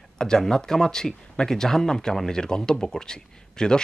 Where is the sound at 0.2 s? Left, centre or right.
Centre.